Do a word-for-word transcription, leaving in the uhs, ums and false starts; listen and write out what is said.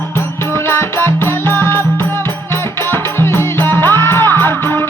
अर्जुनाचा केला उजवीला. अर्जुन.